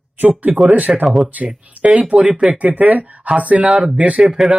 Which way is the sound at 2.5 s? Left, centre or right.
Right.